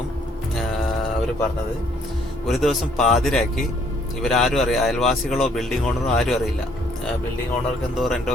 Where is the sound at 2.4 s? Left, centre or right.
Centre.